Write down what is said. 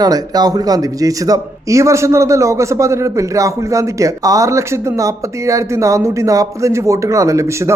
രാഹുൽ ഗാന്ധി വിജയിച്ചത്. ഈ വർഷം നടന്ന ലോക്സഭാ തെരഞ്ഞെടുപ്പിൽ രാഹുൽ ഗാന്ധിക്ക് 6,47,445 വോട്ടുകളാണ് ലഭിച്ചത്.